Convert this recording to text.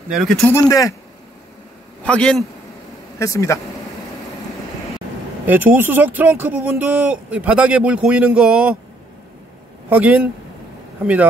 네, 이렇게 두 군데 확인했습니다. 네, 조수석 트렁크 부분도 바닥에 물 고이는 거 확인합니다.